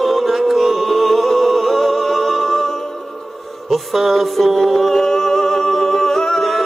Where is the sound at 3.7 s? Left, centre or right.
Centre.